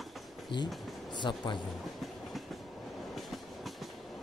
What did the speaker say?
И запою.